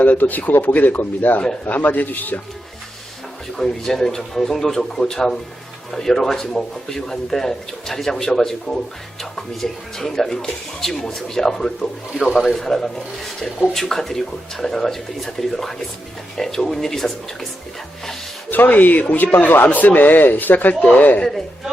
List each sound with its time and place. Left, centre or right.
0.0 s speech: left
3.6 s speech: centre
18.5 s speech: left